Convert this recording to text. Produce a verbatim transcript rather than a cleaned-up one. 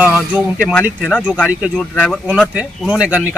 जो उनके मालिक थे ना, जो गाड़ी के जो ड्राइवर ओनर थे, उन्होंने गन निकाला।